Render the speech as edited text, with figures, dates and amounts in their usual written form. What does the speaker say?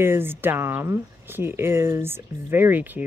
Is Dom. He is very cute.